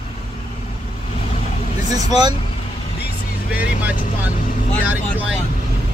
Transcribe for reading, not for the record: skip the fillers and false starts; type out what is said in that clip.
This is fun. This is very much fun. We are enjoying.